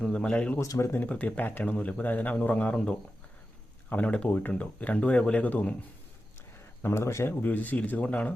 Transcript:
മലയാളികൾ ക്വസ്റ്റ്യൻ വരുന്നതിന് പ്രത്യേക പാറ്റേൺ ഒന്നുമില്ല. ഇപ്പോൾ അതായത് അവൻ ഉറങ്ങാറുണ്ടോ, അവനവിടെ പോയിട്ടുണ്ടോ, രണ്ടും ഒരേപോലെയൊക്കെ തോന്നും. നമ്മളത് പക്ഷേ ഉപയോഗിച്ച് ശീലിച്ചത് കൊണ്ടാണ്.